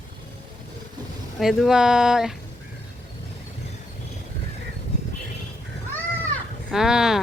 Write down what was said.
மெதுவா. ஆ.